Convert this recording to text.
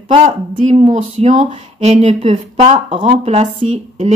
Pas d'émotion et ne peuvent pas remplacer.